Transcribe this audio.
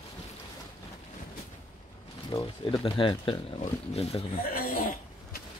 এটা হ্যাঁ, এটা।